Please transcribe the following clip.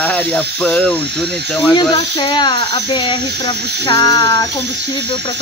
Pão, tudo, então indo agora até a BR para buscar combustível para